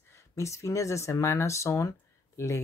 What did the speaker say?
Mis fines de semana son leer.